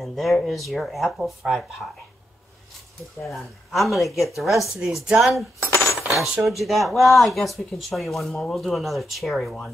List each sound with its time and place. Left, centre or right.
0.0 s speech: centre
3.3 s speech: centre
5.7 s coin: left
5.9 s cutlery: centre
6.6 s speech: centre